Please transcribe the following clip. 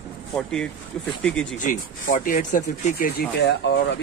48 to 50 kg। जी, 48 से 50 kg पे है। और अभी।